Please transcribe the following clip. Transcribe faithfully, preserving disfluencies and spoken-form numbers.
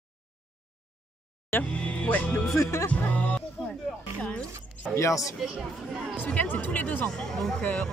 Ouais, de ouf. Bien sûr. Ce week-end, c'est tous les deux ans. Donc euh,